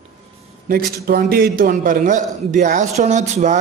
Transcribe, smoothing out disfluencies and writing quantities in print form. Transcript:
Next 28th one பாருங்கள். The astronauts.